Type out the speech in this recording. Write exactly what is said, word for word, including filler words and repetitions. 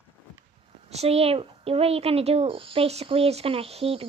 So yeah, what you're gonna do basically is gonna heat.